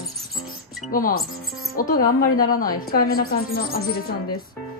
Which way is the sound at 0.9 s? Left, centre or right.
Left.